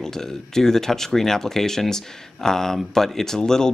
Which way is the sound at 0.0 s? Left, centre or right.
Centre.